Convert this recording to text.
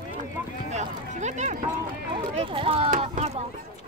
Yeah. She's right there. It's our ball.